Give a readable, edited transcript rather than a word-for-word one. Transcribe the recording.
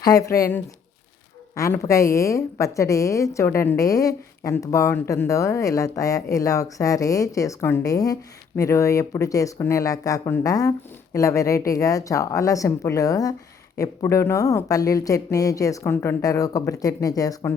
Hi friends, ఆనపకాయ పచ్చడి చూడండి ఎంత బాగుంటుందో. ఇలా ఒకసారి చేసుకోండి. మీరు ఎప్పుడు చేసుకునేలా కాకుండా ఇలా వెరైటీగా చాలా సింపుల్. ఎప్పుడూనూ పల్లీల చట్నీ చేసుకుంటుంటారు, కొబ్బరి చట్నీ చేసుకుంటారు.